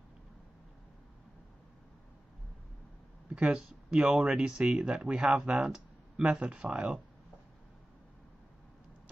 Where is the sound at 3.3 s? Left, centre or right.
Centre.